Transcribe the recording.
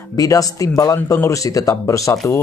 Bidas Timbalan Pengerusi Tetap Bersatu